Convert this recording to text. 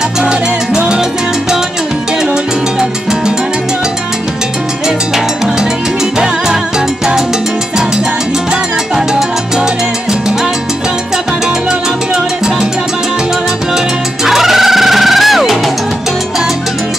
Flores, Flores de Antonio y de Lolita, de su hermana Tota y de su hermana Hijita. Cantar mi salsa gitana para Lola Flores. Ay, salsa para Lola Flores, salsa para Lola Flores. Cantar mi